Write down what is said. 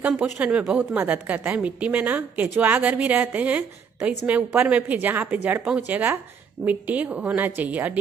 Compost होने में बहुत मदद करता है। मिट्टी में ना केचुआ अगर भी रहते हैं तो इसमें ऊपर में फिर जहाँ पे जड़ पहुँचेगा मिट्टी होना चाहिए। और।